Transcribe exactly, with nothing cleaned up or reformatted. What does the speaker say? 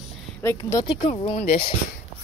Like, nothing can ruin this.